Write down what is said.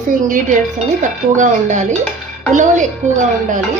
Ingredients అన్నీ తక్కువగా ఉండాలి, ఉలవలు ఎక్కువగా ఉండాలి.